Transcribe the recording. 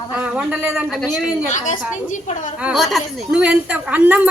వండలేదంటే మేమేం చేస్తాం సార్? నువ్వు ఎంత అన్నం.